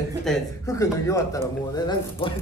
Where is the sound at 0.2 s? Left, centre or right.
Centre.